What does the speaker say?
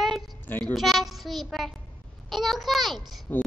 Angry Birds, Trash Sweeper, and all kinds.